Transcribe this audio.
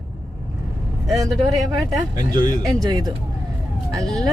എന്നിട്ട് പറയാ പേട്ട. എൻജോയ് ചെയ്തു. എൻജോയ് ചെയ്തു. നല്ല.